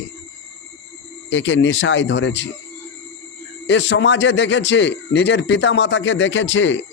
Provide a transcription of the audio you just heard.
একে নেশায় ধরেছে। এ সমাজে দেখেছে, নিজের পিতামাতাকে দেখেছে।